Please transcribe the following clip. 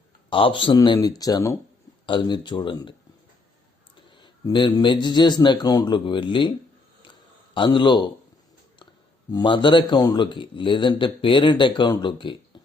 Option నేను ఇచ్చాను, అది మీరు చూడండి. మీరు మెర్జ్ చేసిన అకౌంట్లోకి వెళ్ళి అందులో మదర్ అకౌంట్లోకి లేదంటే పేరెంట్ అకౌంట్లోకి.